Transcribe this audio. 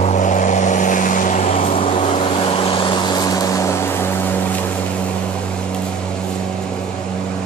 (no speech)